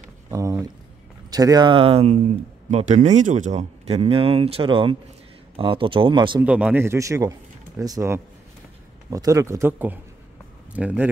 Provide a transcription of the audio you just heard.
최대한 뭐 변명이죠, 그죠? 변명처럼 또 좋은 말씀도 많이 해주시고, 그래서 뭐 들을 거 듣고, 예, 내려.